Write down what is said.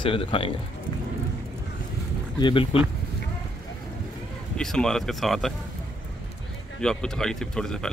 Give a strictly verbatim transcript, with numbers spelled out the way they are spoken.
से भी दिखाएंगे। ये बिल्कुल इस इमारत के साथ है जो आपको दिखाई थी थोड़ी देर पहले।